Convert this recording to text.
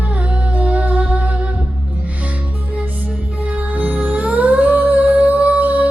Prasanna.